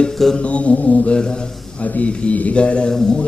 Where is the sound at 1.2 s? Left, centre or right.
Centre.